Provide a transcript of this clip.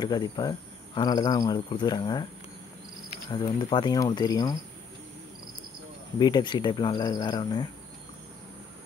இருக்காது இப்போ. அதனால தான் அவங்க அது கொடுத்துக்குறாங்க. அது வந்து பார்த்தீங்கன்னா உங்களுக்கு தெரியும், B type C டைப்லாம் இல்லை, வேறு ஒன்று.